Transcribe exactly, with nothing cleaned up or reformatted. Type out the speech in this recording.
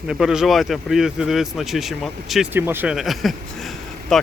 Не переживайте, приїдете дивитися на чисті, ма- чисті машини. Так.